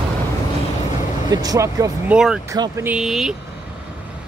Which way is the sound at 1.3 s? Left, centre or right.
Right.